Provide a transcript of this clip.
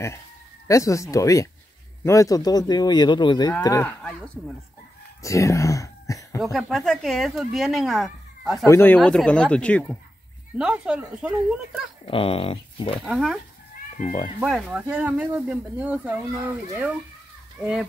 Eso es todavía. No, estos dos, digo, y el otro que está ahí, tres. Ah, yo sí me los como. Sí. Lo que pasa es que esos vienen a Hoy no llevó otro canasto chico. No, solo uno trajo. Ah, bueno. Ajá. Bueno, así es, amigos, bienvenidos a un nuevo video.